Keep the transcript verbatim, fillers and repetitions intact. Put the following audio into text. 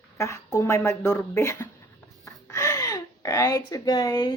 Kung may magdoorbell. Right, so guys.